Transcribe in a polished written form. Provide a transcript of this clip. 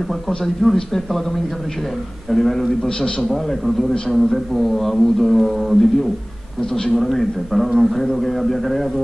Qualcosa di più rispetto alla domenica precedente. A livello di possesso palla il Crotone nel secondo tempo ha avuto di più, questo sicuramente, però non credo che abbia creato.